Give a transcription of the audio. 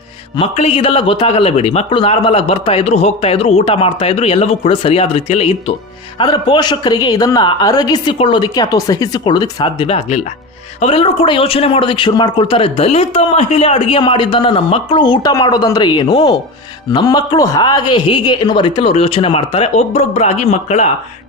ಮಕ್ಕಳಿಗೆ ಇದೆಲ್ಲ ಗೊತ್ತಾಗಲ್ಲ ಬಿಡಿ. ಮಕ್ಕಳು ನಾರ್ಮಲ್ ಆಗಿ ಬರ್ತಾ ಇದ್ರು, ಹೋಗ್ತಾ ಇದ್ರು, ಊಟ ಮಾಡ್ತಾ ಇದ್ರು, ಎಲ್ಲವೂ ಕೂಡ ಸರಿಯಾದ ರೀತಿಯಲ್ಲೇ ಇತ್ತು. ಆದರೆ ಪೋಷಕರಿಗೆ ಇದನ್ನ ಅರಗಿಸಿಕೊಳ್ಳೋದಿಕ್ಕೆ ಅಥವಾ ಸಹಿಸಿಕೊಳ್ಳೋದಕ್ಕೆ ಸಾಧ್ಯವೇ ಆಗಲಿಲ್ಲ. ಅವರೆಲ್ಲರೂ ಕೂಡ ಯೋಚನೆ ಮಾಡೋದಕ್ಕೆ ಶುರು ಮಾಡ್ಕೊಳ್ತಾರೆ, ದಲಿತ ಮಹಿಳೆ ಅಡುಗೆ ಮಾಡಿದ್ದನ್ನ ನಮ್ಮ ಮಕ್ಕಳು ಊಟ ಮಾಡೋದಂದ್ರೆ ಏನು, ನಮ್ಮ ಮಕ್ಕಳು ಹಾಗೆ ಹೀಗೆ ಎನ್ನುವ ರೀತಿಯಲ್ಲಿ ಅವರು ಯೋಚನೆ ಮಾಡ್ತಾರೆ. ಒಬ್ಬರೊಬ್ಬರಾಗಿ ಮಕ್ಕಳ